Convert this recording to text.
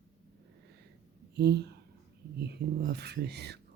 I chyba wszystko.